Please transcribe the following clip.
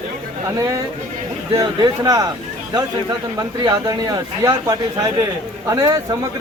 અને જે દેશના જળ સંસાધન મંત્રી આદરણીય CR Patil સાહેબે અને સમગ્ર.